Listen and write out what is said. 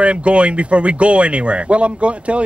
I'm going before we go anywhere. Well, I'm going to tell you.